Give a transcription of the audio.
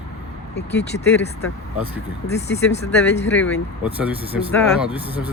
Які 400? А скільки? 279 гривень. Оце 270. Да. Ага, 270.